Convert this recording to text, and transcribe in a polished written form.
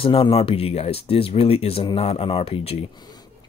This is not an RPG, guys. This really is not an RPG.